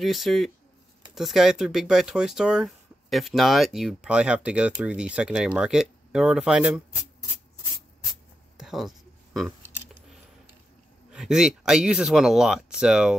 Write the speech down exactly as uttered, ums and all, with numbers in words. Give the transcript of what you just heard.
This guy through Big Bad Toy Store. If not, you'd probably have to go through the secondary market in order to find him. What the hell is... Hmm. You see, I use this one a lot, so.